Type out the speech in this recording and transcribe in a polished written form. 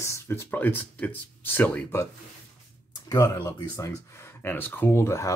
It's silly, but God, I love these things, and it's cool to have.